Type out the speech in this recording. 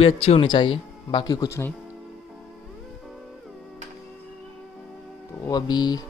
अच्छी होनी चाहिए, बाकी कुछ नहीं। तो अभी।